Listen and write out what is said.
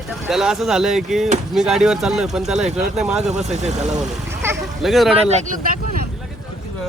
त्याला असं झालंय की मी गाडीवर चाललोय, पण त्याला हे कळत नाही मागं बसायचंय त्याला, म्हणून लगेच रडायला लागतं. दाखव ना.